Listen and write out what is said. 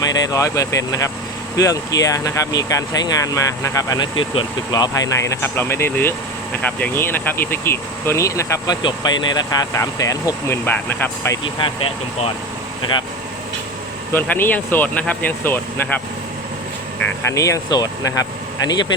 ไม่ได้100%นะครับ เครื่องเกียร์นะครับมีการใช้งานมานะครับ อันนั้นคือส่วนสึกหรอภายในนะครับ เราไม่ได้รื้อนะครับ อย่างนี้นะครับอิซกิตัวนี้นะครับก็จบไปในราคา 360,000 บาทนะครับ ไปที่ท่าแซะชุมพรนะครับ ส่วนคันนี้ยังโสดนะครับยังโสดนะครับ คันนี้ยังโสดนะครับ อันนี้จะเป็น